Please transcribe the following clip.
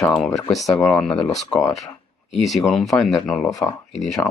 Diciamo, per questa colonna dello score, Easy Column Finder non lo fa, gli diciamo.